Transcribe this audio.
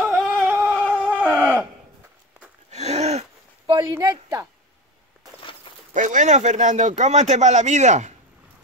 Polineta. Pues bueno, Fernando, ¿cómo te va la vida?